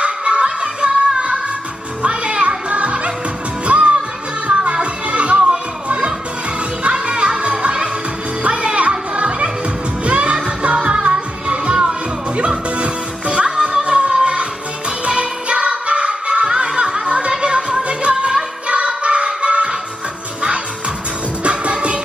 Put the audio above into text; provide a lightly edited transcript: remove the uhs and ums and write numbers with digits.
もう一回いきます。おいでおいでおいで。大きく回してよよよ。おいでおいでおいで。おいでおいでおいで。ぐるっと回してよよよ。最後、後席のポーズいきます。